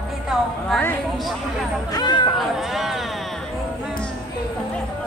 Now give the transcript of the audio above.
Nej tau.